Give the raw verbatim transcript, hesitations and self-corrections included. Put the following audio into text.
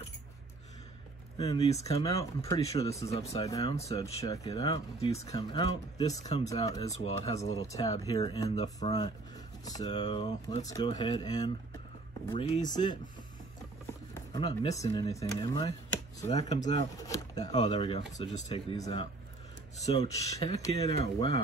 And these come out. I'm pretty sure this is upside down, so check it out. These come out. This comes out as well. It has a little tab here in the front. So let's go ahead and raise it. I'm not missing anything, am I? So that comes out. That, oh, there we go. So just take these out. So check it out. Wow.